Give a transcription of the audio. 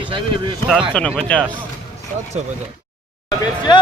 750. 750.